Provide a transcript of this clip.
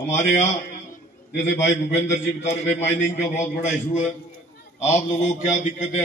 हमारे यहाँ जैसे भाई भूपेंद्र जी बता रहे थे, माइनिंग का बहुत बड़ा इशू है। आप लोगों को क्या दिक्कतें?